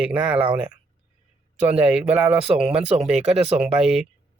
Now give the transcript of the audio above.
รกหน้าเราเนี่ย ส่วนใหญ่เวลาเราส่งมันส่งเบรกก็จะส่งไป